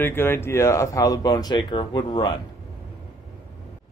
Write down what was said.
A good idea of how the Boneshaker would run.